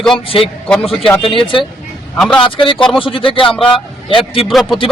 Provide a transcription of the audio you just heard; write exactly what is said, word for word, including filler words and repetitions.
নিগম সেই কর্মসূচি হাতে নিয়েছে। আমরা আজকের এই কর্মসূচি থেকে আমরা এর তীব্র প্রতিবাদ।